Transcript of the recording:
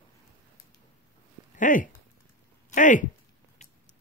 Hey. Hey.